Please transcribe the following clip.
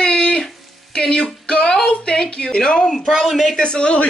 Can you go? Thank you. You know, probably make this a little